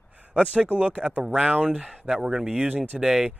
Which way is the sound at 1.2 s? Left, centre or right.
Centre.